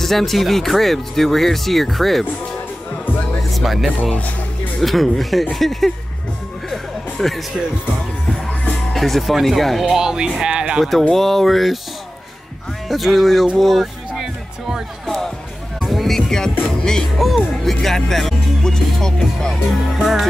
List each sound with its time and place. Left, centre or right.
0.0 s speech: centre
3.4 s speech: centre
6.7 s music: centre
8.9 s speech: centre
10.8 s speech: centre
12.8 s speech: centre
14.1 s music: centre
15.0 s music: centre
17.6 s speech: centre
20.0 s speech: centre